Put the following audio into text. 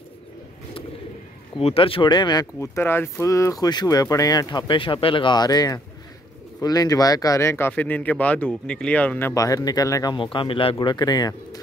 कबूतर छोड़े हुए हैं, कबूतर आज फुल खुश हुए पड़े हैं, ठापे शापे लगा रहे हैं, फुल एंजॉय कर रहे हैं। काफ़ी दिन के बाद धूप निकली और उन्हें बाहर निकलने का मौका मिला, गुड़क रहे हैं।